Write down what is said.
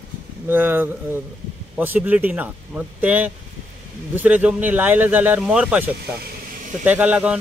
Possibility ना, म्हणून तें दुसरे जमनी लायलें जाल्यार मरपाक शकता. सो तेका लागून.